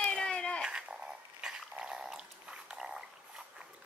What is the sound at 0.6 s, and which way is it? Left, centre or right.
Dog, centre.